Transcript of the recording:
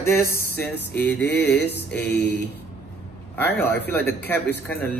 This, since it is a, I don't know, I feel like the cap is kind of